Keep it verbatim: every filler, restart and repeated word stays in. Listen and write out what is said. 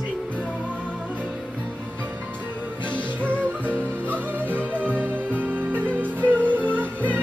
Enough to share with all the world and fill the